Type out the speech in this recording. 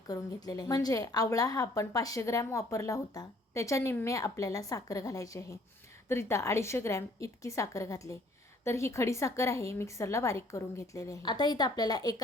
करून घेतलेले आहे. म्हणजे आवळा हा आपण 500 ग्रॅम वापरला होता, त्याच्या निम्मे आपल्याला साखर घालायची आहे. तर इथं 250 ग्रॅम इतकी साखर घातली. तर ही खडी साखर आहे, मिक्सरला बारीक करून घेतलेली आहे. आता इथं आपल्याला एका